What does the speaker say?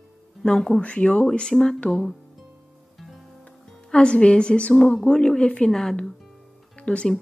Não confiou e se matou. Às vezes, um orgulho refinado nos